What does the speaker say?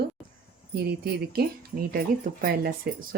ಈ ರೀತಿ ಇದಕ್ಕೆ ನೀಟಾಗಿ ತುಪ್ಪ ಎಲ್ಲ.